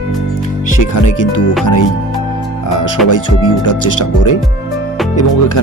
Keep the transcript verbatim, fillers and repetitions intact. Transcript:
সেখানে কিন্তু ওখানেই সবাই ছবি ওঠার চেষ্টা করে এবং ওখানে।